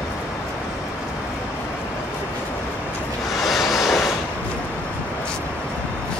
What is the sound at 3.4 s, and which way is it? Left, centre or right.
Vehicle, centre.